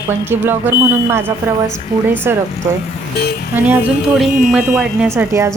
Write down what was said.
पण की ब्लॉगर म्हणून माझा प्रवास पुढे सरकतोय आणि अजून थोडी हिंमत वाढण्यासाठी अजून.